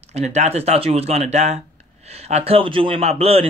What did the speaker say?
And the doctors thought you was going to die. I covered you in my blood.